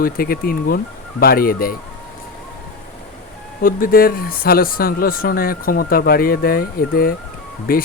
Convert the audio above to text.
2 থেকে 3 গুণ বাড়িয়ে দেয়। উদ্ভিদের সালোকসংশ্লেষণের ক্ষমতা বাড়িয়ে দেয়। এতে বেশি।